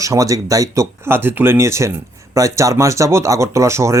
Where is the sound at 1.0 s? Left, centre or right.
Right.